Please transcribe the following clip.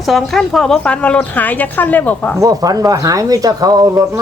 สองคันพ่อบ่ฝันว่ารถหายจักคันเลยบ่พ่อ บ่ฝันว่าหายมีแต่เขาเอารถมา